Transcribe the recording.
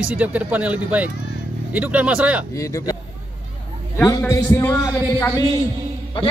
Visi ke depan yang lebih baik. Hidup Dharmasraya. Hidup. Yang teristimewa adik kami.